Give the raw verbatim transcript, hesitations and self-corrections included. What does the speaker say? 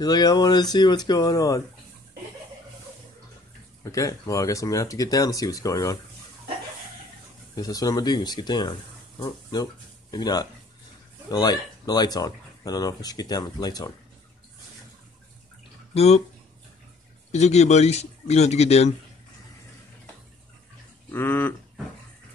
He's like, I want to see what's going on. Okay, well, I guess I'm gonna have to get down to see what's going on. Guess that's what I'm gonna do, is get down. Oh, nope. Maybe not. The light. The light's on. I don't know if I should get down with the lights on. Nope. It's okay, buddies. You don't have to get down. Mm.